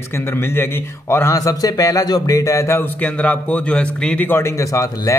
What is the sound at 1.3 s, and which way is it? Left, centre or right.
Speech, left.